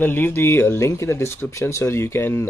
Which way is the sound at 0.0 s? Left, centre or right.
Left.